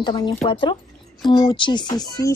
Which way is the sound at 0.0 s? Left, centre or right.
Centre.